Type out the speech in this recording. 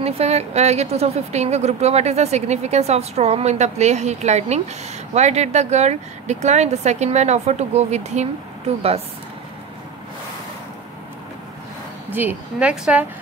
ये 2015 का group 2। What is the significance of storm in the play Heat Lightning? Why did the girl decline the second man offer to go with him to bus? Ji next है।